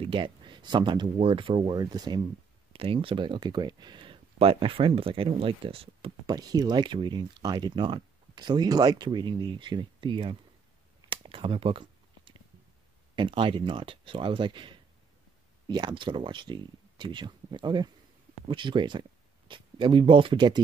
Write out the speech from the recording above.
get sometimes word for word the same thing. So I'd be like, okay, great. But my friend was like, I don't like this. But he liked reading. I did not. So he liked reading the comic book. And I did not. So I was like, yeah, I'm just going to watch the TV show. I'm like, okay. Which is great. It's like, and we both would get the